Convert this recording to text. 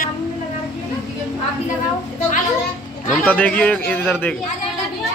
आप भी लगाओ। ममता देखिए इधर देख।